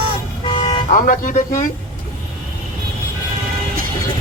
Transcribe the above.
আমরা কি দেখি?